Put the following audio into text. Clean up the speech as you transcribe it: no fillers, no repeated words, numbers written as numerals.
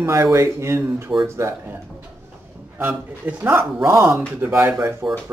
My way in towards that n. It's not wrong to divide by 4.